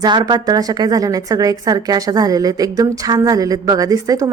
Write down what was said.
जाड पातळ अशा काही झाल्या नाहीत, सगळ्या एकसारख्या अशा झालेल्या आहेत, एकदम छान झालेले आहेत. बघा, दिसतंय तुम्हाला.